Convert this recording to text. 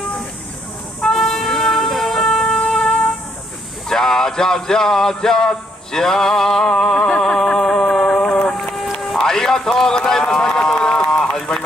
じゃあじゃあじゃあじゃあじゃあ、ありがとうございます。ありがとうございます。始まり。